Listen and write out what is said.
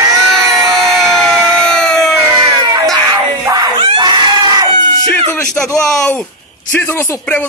Título estadual, título supremo.